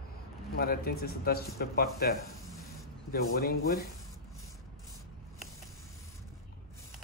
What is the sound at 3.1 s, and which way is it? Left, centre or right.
Speech, left.